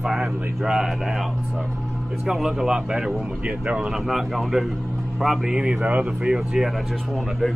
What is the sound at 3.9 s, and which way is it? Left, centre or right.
Speech, centre.